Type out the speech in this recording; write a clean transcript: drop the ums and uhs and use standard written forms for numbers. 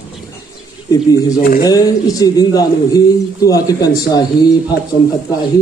Ipi hijongle, iche ding dan u hi, tua kipansa hi, phat chomkhat tah hi.